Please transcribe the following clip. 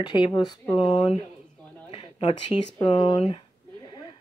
Tablespoon, no teaspoon.